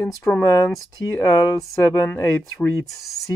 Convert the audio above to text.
Instruments TL783C.